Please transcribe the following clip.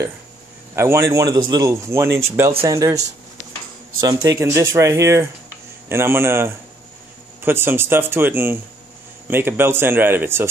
I wanted one of those little 1-inch belt sanders. So I'm taking this right here and I'm gonna put some stuff to it and make a belt sander out of it. So.